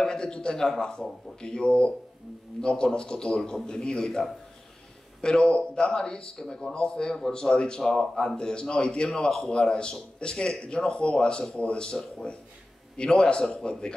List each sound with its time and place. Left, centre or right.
0.0 s a man's voice: centre
3.3 s speech: centre
3.6 s speech: left
5.2 s speech: left
13.4 s speech: centre